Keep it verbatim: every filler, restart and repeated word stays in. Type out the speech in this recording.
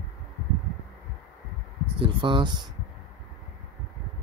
Still fast.